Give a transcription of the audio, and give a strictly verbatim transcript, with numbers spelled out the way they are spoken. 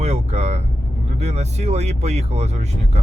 Помилка. Людина сіла і поїхала з ручника.